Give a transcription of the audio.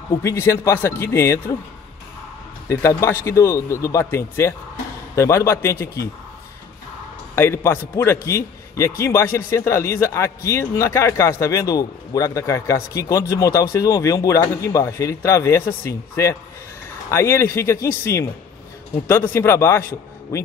O pino de centro passa aqui dentro. Ele tá embaixo aqui do batente, certo? Tá embaixo do batente aqui. Aí ele passa por aqui. E aqui embaixo ele centraliza aqui na carcaça. Tá vendo o buraco da carcaça aqui? Quando desmontar vocês vão ver um buraco aqui embaixo. Ele atravessa assim, certo? Aí ele fica aqui em cima, um tanto assim para baixo. O